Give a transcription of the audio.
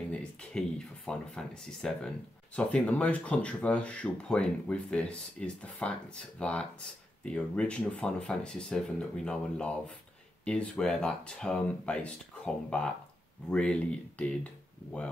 That is key for Final Fantasy VII. So I think the most controversial point with this is the fact that the original Final Fantasy VII that we know and love is where that turn-based combat really did well.